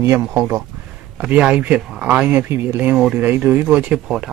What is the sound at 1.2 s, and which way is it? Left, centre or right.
Speech, centre.